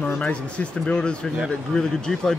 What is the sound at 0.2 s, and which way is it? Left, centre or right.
Speech, left.